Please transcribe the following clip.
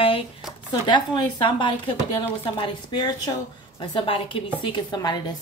So definitely somebody could be dealing with somebody spiritual, or somebody could be seeking somebody that's